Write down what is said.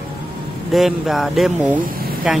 Đêm và đêm muộn càng.